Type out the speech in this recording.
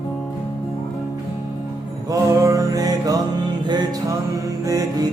বর্ণে গন্ধে ছন্দে।